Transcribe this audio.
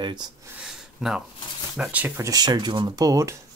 Now, that chip I just showed you on the board.